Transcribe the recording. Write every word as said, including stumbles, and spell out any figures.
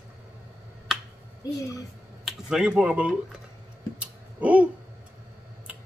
Yes. Singapore, boo. Ooh.